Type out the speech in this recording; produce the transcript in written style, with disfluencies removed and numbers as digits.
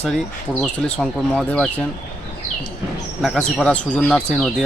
Nursery, Purbasthali Shankar Mahadev আছেন, Nakashipara Sujan nursery নদী।